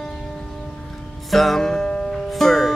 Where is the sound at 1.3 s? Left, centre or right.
Centre.